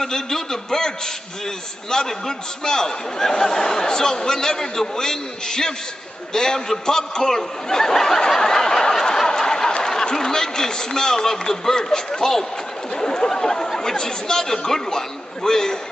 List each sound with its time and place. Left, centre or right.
0.0 s a sound: centre
1.9 s a man's voice: centre
8.3 s snicker: centre
9.7 s a sound: left
9.9 s a man's voice: left
13.0 s a man's voice: left